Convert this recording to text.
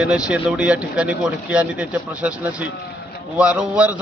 शेंदवडी या ठिकाणी घोडके आणि त्यांच्या प्रशासनाशी वारंवार.